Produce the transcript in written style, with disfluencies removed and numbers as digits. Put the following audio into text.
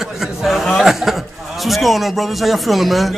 So what's going on, brothers? How y'all feeling, man?